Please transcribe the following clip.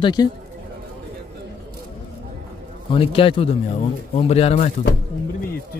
Aka? 12 aytuvdim ya, 11,5 aytuvdim. 11 700.